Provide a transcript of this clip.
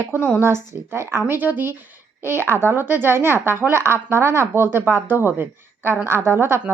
এখনও ওনার স্ত্রী। তাই আমি যদি এই আদালতে যাই না, তাহলে আপনারা না বলতে বাধ্য হবেন, কারণ আদালত আপনার।